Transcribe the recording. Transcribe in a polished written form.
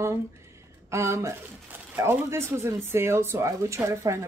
All of this was in sale, so I would try to find a